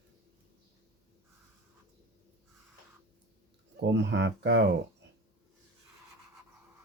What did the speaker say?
กลม59